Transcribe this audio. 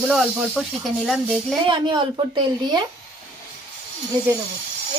অল্প অল্প শিখে নিলাম, দেখলে আমি অল্প তেল দিয়ে ভেজে নেব।